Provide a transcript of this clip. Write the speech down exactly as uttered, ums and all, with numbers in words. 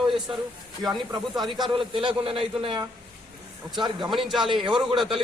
చేస్తారు? ఇవన్నీ ప్రభుత్వ అధికారులకు తెలియకుండానే అవుతున్నాయా? ఒకసారి గమనించాలి. ఎవరు కూడా తల్లి.